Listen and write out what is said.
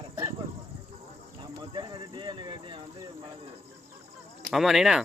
ஆமா நைனா.